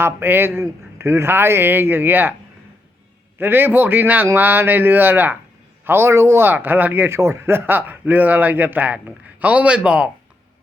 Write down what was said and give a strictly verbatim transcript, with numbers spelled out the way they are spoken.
ขับเองถือท้ายเองอย่างเงี้ย ทีนี้พวกที่นั่งมาในเรือน่ะเขาก็รู้ว่ากำลังจะชนแล้วเรือกำลังจะแตกเขาก็ไม่บอก